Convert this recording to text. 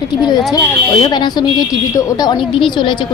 TV রয়েছে, ওইও প্যানাসোনিকের TV, তো ওটা অনেক দিনই চলেছে।